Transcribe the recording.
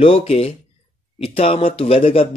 ලෝකේ ඉතාමත් වැදගත්.